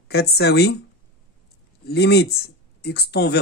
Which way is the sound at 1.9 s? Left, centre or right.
Left.